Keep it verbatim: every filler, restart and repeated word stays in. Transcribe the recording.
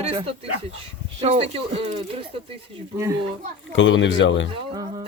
триста тисяч. триста, кіл, е, триста тисяч було. Коли вони взяли. Ага.